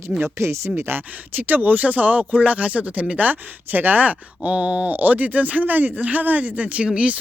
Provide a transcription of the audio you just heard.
집 옆에 있습니다. 직접 오셔서 골라 가셔도 됩니다. 제가 어디든 상단이든 하단이든 지금 이